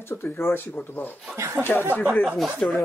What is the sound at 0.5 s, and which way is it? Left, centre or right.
Speech, left.